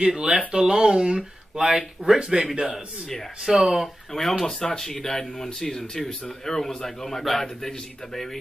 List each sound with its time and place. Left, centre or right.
0.0 s a man's voice: right
3.5 s speech: centre
4.1 s a man's voice: centre
4.6 s a man's voice: centre